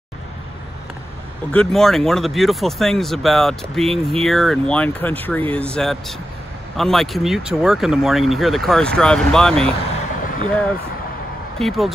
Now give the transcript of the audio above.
Well, good morning. One of the beautiful things about being here in wine country is that on my commute to work in the morning, and you hear the cars driving by me, you have people.